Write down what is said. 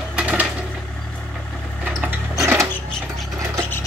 (no speech)